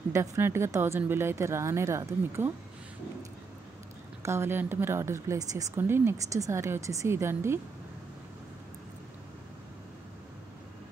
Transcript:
డెఫినెట్గా 1000 బిలో అయితే రానే రాదు మీకు. కావాలి అంటే మీరు ఆర్డర్ ప్లేస్ చేసుకోండి. నెక్స్ట్ శారీ వచ్చేసి ఇదండి.